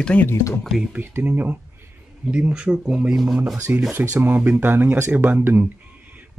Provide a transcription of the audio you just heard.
Kita nyo dito, ang creepy. Tingnan nyo, oh. Hindi mo sure kung may mga nakasilip sa mga bintana niya kasi abandoned.